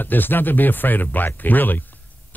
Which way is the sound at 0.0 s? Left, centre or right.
Left.